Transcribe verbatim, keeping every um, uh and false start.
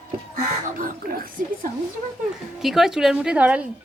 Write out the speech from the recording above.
কি করে চুলের মুঠি ধরাল।